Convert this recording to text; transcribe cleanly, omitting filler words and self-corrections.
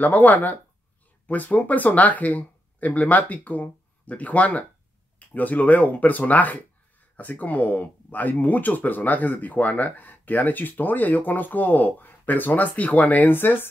La Maguana, pues fue un personaje emblemático de Tijuana. Yo así lo veo, un personaje. Así como hay muchos personajes de Tijuana que han hecho historia. Yo conozco personas tijuanenses.